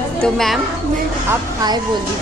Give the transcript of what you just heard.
तो मैम आप हाय बोल दीजिए।